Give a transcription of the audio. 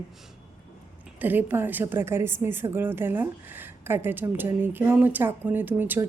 तर हे पहा, अशा प्रकारेच मी सगळं त्याला काट्या चमच्याने किंवा मग चाकूने तुम्ही.